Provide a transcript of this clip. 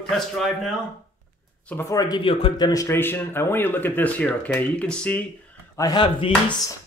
Test drive now. So before I give you a quick demonstration, I want you to look at this here, okay? You can see I have these.